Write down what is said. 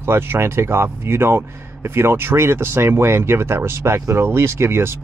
Clutch, try and take off. If you don't treat it the same way and give it that respect, but it'll at least give you a